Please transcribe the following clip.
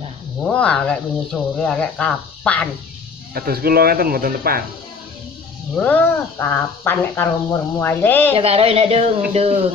Wah, arek wingi sore, arek kapan? Kados kula ngeten mboten tepang. Wah, kapan nek karo umurmu ae? Ya karo ini dung dung.